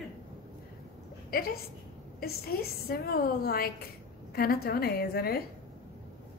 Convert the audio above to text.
It tastes similar like panettone, isn't it?